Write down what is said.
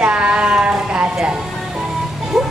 Nggak ada.